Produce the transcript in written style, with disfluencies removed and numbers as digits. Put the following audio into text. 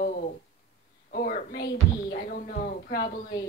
Or maybe, I don't know, probably.